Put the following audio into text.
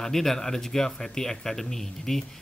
Hadir dan ada juga Fatty Academy. Jadi